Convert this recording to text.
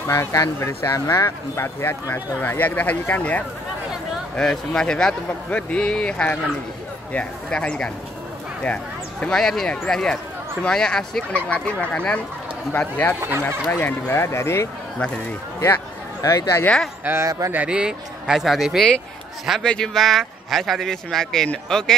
Makan bersama 4 sehat 5 sempurna. Ya, kita sajikan ya. Semua serba tumpuk di halaman ini. Ya, kita sajikan. Ya, semuanya di sini kita lihat. Semuanya asik menikmati makanan 4 sehat 5 sempurna yang dibawa dari Mas sendiri. Ya, itu aja dari Haswa TV. Sampai jumpa. Haswa TV semakin oke.